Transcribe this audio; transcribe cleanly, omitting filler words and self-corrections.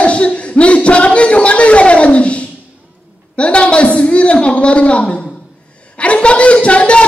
Nicaramo inyuma niyoberanyije, nari nambaye sivile, ntabwo bari bamenye, ariko nicaye.